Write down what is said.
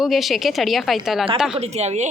ಶೆಕೆ ತಡಿಯೋಕ್ಕಾಯ್ತಲ್ಲ ಅಂತ. ಕುಡಿತೀಯಾವಿ.